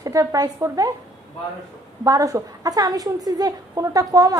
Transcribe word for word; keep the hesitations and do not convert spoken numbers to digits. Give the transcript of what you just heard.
সেটার প্রাইস পড়বে বারোশো। আচ্ছা, আমি শুনছি যে কোনোটা কম।